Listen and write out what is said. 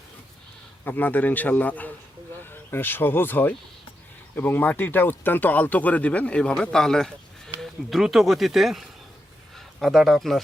আপনাদের ইনশাল্লাহ সহজ হয়। এবং মাটিটা অত্যন্ত আলতো করে দিবেন এইভাবে, তাহলে দ্রুত গতিতে আদাটা আপনার।